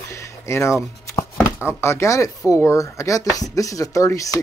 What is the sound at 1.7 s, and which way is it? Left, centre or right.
Speech, left.